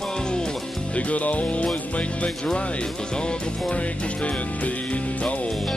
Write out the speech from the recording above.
He could always make things right, 'cause Uncle Frank was 10 feet tall.